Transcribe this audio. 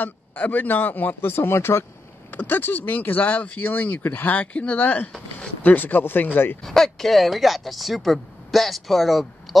I would not want this on my truck, but that's just me, because I have a feeling you could hack into that. There's a couple things that... Okay, we got the super best part of